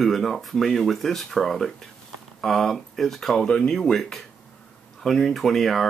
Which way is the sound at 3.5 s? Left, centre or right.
Centre.